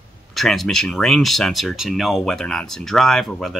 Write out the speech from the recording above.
transmission range sensor to know whether or not it's in drive or whether